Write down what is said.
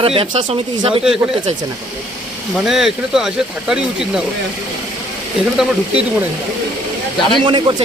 ব্যবসা সমিতি হিসাবে কি করতে চাইছেন এখন? মানে এখানে তো আসে থাকারই উচিত না ওর। এখানে তো আমরা ঢুকতেই দেবো না এখানে। কি মনে করছে?